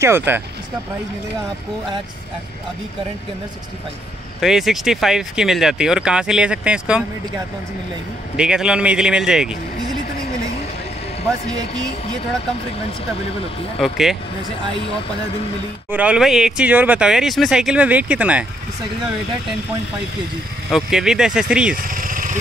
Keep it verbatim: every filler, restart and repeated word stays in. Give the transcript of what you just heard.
क्या होता है? इसका प्राइस मिलेगा आपको आज अभी करंट के अंदर सिक्सटी फाइव। तो ये सिक्सटी फाइव की मिल जाती है। और कहाँ से ले सकते हैं इसको? हमें डिकैथलॉन से मिल जाएगी। डिकैथलॉन में इजीली मिल जाएगी? इजीली तो नहीं मिलेगी, बस ये है कि ये थोड़ा कम फ्रिक्वेंसी पे अवेलेबल होती है। ओके। जैसे आई और पंद्रह दिन मिली। तो राहुल भाई एक चीज़ और बताओ यार, इसमें साइकिल में वेट कितना है? इस साइकिल का वेट है ten point five K G. Okay, with accessories?